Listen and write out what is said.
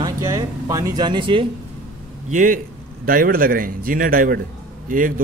यहाँ क्या है, पानी जाने से ये डायोड लग रहे हैं, जीनर डायोड 1 2।